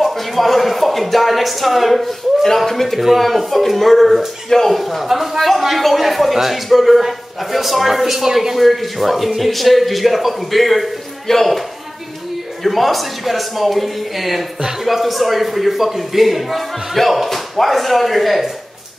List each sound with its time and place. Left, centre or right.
0.0 s a man's voice: centre
5.0 s a man's voice: centre
8.5 s a man's voice: centre
12.6 s a man's voice: centre
14.6 s speech: centre
14.9 s a man's voice: centre